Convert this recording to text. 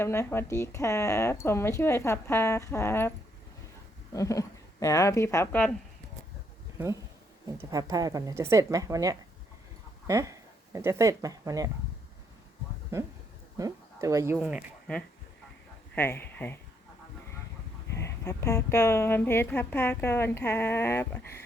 นะสวัสดีครับผมมาช่วยพับผ้าครับ นะพี่พับก่อน นี่จะพับผ้าก่อนเนี่ยจะเสร็จไหมวันเนี้ย ฮะมันจะเสร็จไหมวันเนี้ย ตัวยุ่งเนี่ยฮะ ใครใคร พับผ้าก่อนเพชรพับผ้าก่อนครับ